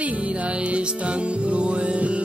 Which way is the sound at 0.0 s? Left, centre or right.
Right.